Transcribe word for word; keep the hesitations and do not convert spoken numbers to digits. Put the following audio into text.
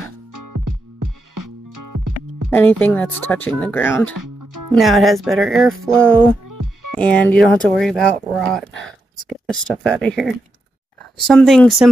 Anything that's touching the ground. Now it has better airflow and you don't have to worry about rot. Let's get this stuff out of here. Something simple.